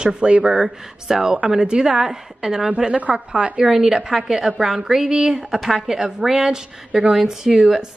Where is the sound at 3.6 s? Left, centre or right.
Centre.